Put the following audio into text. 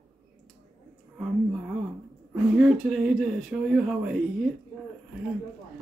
Wow. I'm here today to show you how I eat.